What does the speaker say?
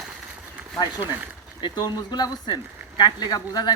ভাই শোনেন, এই তরমুজগুলা বুঝছেন কাটলে গা বোঝা যায়।